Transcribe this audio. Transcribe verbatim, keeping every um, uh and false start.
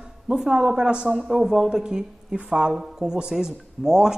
No final da operação eu volto aqui e falo com vocês, mostro.